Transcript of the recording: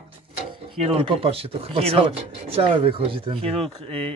Chirurg, I popatrzcie, to chyba całe wychodzi ten. Chirurg.